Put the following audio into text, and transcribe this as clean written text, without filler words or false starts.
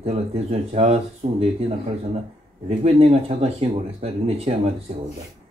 དེ་ལ་དེ་བརྩོན་བྱ་གསུངས་ཏེ། དེ་ན་ག་རེ་ཟེར་ན་རིག་པའི་གནས་ལྔ་ཆ་ཚང་ཤེས་དགོས་རེད། ད་རིག་གནས་ཆེ་ལྔ་དེ་ཟེར་དགོས་རེད།